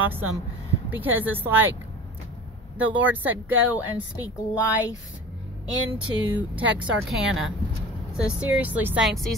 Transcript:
Awesome, because it's like the Lord said, go and speak life into Texarkana. So seriously, saints, these